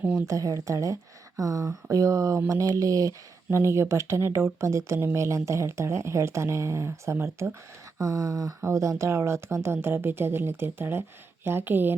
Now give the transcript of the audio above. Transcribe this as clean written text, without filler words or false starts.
ಹ್ಞೂ ಅಂತ ಹೇಳ್ತಾಳೆ. ಅಯ್ಯೋ, ಮನೆಯಲ್ಲಿ ನನಗೆ ಫಸ್ಟೇ ಡೌಟ್ ಬಂದಿತ್ತು ನಿಮ್ಮ ಮೇಲೆ ಅಂತ ಹೇಳ್ತಾನೆ ಸಮರ್ಥು. ಹೌದಾ ಅಂತ ಅವಳು ಹತ್ಕೊಂತ ಒಂಥರ ಬೇಜಾರಲ್ಲಿ ನಿಂತಿರ್ತಾಳೆ. ಯಾಕೆ?